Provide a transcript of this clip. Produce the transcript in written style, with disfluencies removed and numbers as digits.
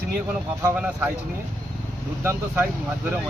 নিয়ে কোনো কথা হবে না, সাইজ নিয়ে দুর্দান্ত সাইজ, মাছ ধরে।